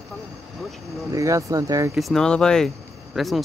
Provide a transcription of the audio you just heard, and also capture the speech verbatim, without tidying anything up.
Ligar as lanternas aqui, senão ela vai... Parece um